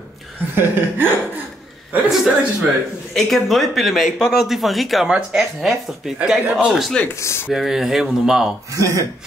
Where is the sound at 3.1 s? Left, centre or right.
Centre.